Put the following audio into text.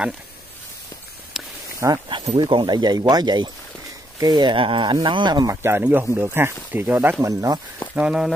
Đó, quý con đậy dày quá dày, cái ánh nắng mặt trời nó vô không được ha, thì cho đất mình nó.